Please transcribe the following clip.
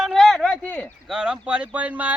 હેડ વાયથી. ગરમ પડી પડીને.